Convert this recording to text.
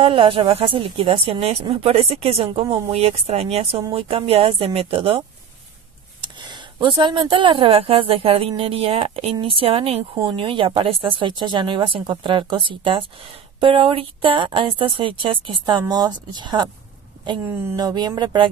Las rebajas y liquidaciones me parece que son como muy extrañas, son muy cambiadas de método. Usualmente las rebajas de jardinería iniciaban en junio y ya para estas fechas ya no ibas a encontrar cositas. Pero ahorita a estas fechas que estamos ya en noviembre.